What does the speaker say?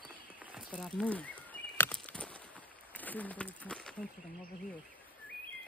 But I've moved. See, there's a bunch of them over here.